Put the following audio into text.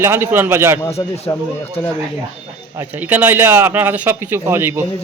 হাইলাকান্দি পুরান বাজার। মাছাটির সামনে একতলা বিল্ডিং। আচ্ছা, এখানে আইলে আপনার কাছে সব কিছু পাওয়া যাইব।